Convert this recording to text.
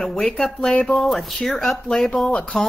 A wake-up label, a cheer-up label, a calm